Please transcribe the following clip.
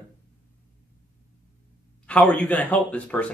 How are you going to help this person?